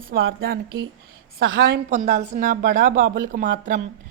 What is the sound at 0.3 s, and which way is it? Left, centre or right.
A woman's voice, right.